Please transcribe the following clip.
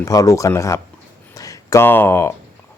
พ่อลูกกันนะครับ ก็